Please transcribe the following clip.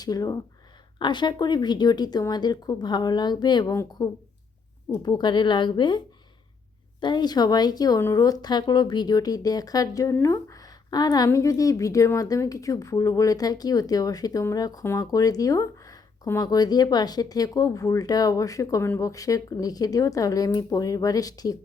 ছিল। আশা করি ভিডিওটি তোমাদের খুব ভালো লাগবে এবং খুব উপকারে লাগবে। তাই সবাইকে অনুরোধ থাকলো ভিডিওটি দেখার জন্য। আর আমি যদি এই ভিডিওর মাধ্যমে কিছু ভুল বলে থাকি, অতি অবশ্যই তোমরা ক্ষমা করে দিও। ক্ষমা করে দিয়ে পাশে থেকো। ভুলটা অবশ্যই কমেন্ট বক্সে লিখে দিও, তাহলে আমি পরের বারে ঠিক।